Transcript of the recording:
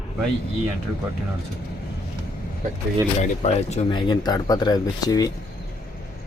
By ಈ entry ಕೊಟ್ಟು ನೋಡಿ ಸರ್. ಪಕ್ಕಿಗೆ ಇಲ್ಲಿ ಗಾಡಿ ಪಾಳೆ ಹೆಚ್ಚು ಮ್ಯಾಗಿನ ತಾಡ್ಪತ್ರ ಬಿಚ್ಚಿವಿ.